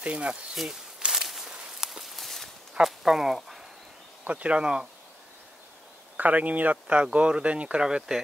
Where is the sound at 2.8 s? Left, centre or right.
Centre.